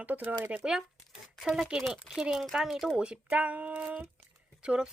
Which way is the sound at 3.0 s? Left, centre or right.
Right.